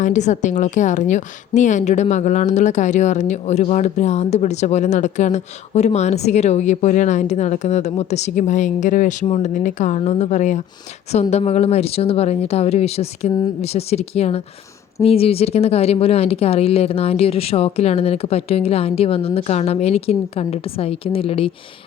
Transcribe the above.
Anti സത്യങ്ങളൊക്കെ അറിഞ്ഞു. നീ ആൻറ്റിയുടെ മകളാണെന്നുള്ള കാര്യം അറിഞ്ഞു. ഒരുപാട് ഭ്രാന്ത് പിടിച്ച പോലെ നടക്കുകയാണ്. ഒരു മാനസിക രോഗിയെ പോലെയാണ് ആൻറ്റി നടക്കുന്നത്. മുത്തശ്ശിക്ക് ഭയങ്കര വിഷമമുണ്ട്. നിന്നെ കാണണമെന്ന് പറയാം. സ്വന്തം മകൾ മരിച്ചു എന്ന് പറഞ്ഞിട്ട് അവർ വിശ്വസിച്ചിരിക്കുകയാണ്. നീ ജീവിച്ചിരിക്കുന്ന കാര്യം പോലും ആൻറ്റിക്ക് അറിയില്ലായിരുന്നു. ആൻറ്റി ഒരു ഷോക്കിലാണ്. നിനക്ക് പറ്റുമെങ്കിൽ ആൻറ്റി വന്നൊന്ന് കാണാം. എനിക്ക് കണ്ടിട്ട് സഹിക്കുന്നില്ലടി.